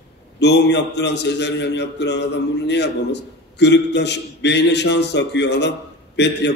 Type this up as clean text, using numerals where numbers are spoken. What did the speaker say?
Doğum yaptıran, sezeryan yaptıran adam bunu niye yapamaz? Kırık taş, beyne şans takıyor adam, PET yapıyor.